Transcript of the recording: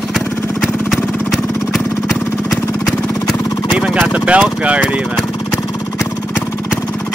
Even got the belt guard even.